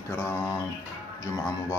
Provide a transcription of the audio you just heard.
الكرام، جمعة مباركة.